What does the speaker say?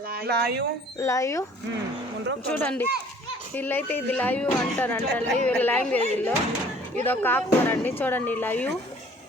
లాయు. లాయు. చూడండి, వీళ్ళైతే ఇది లైవ్ అంటారంటండి వీళ్ళ లాంగ్వేజ్లో. ఇది ఒక ఆకుకూర అండి. చూడండి, లైవ్.